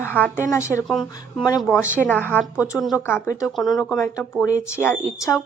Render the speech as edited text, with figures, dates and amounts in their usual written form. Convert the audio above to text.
হাতে না সেরকম মানে বসে না, হাত প্রচণ্ড কাঁপে, তো কোনো রকম একটা পরেছি। আর ইচ্ছাও।